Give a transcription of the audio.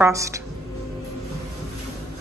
Crossed.